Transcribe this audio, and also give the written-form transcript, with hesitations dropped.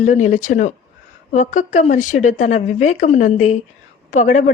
నిలుచును. ఒక్కొక్క మనుష్యుడు తన వివేకము నుండి.